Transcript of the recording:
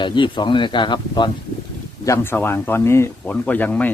22 นาฬิกาครับ ตอน ยังสว่างตอนนี้ฝนก็ยังไม่